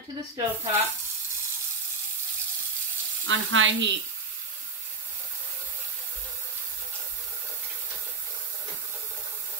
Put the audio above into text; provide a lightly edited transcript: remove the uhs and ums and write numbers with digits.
To the stovetop on high heat.